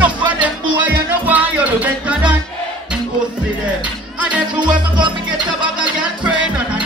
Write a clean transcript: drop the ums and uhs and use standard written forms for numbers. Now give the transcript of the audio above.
Enough of them boy, you know why you do better than pussy them. And everywhere I go, me get a bag of girlfriend. And